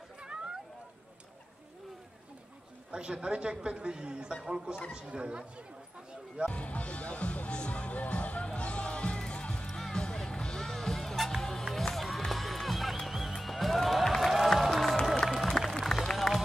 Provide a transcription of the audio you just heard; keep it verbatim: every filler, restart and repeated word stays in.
Takže tady těch pět lidí za chvilku sem přijde. Já...